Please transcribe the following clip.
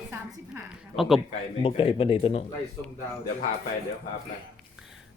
35ค่ะ เอาก็บ่ไกลปานใดตัวเนาะ ไล่ส้มดาว เดี๋ยวพาไป เดี๋ยวพาไป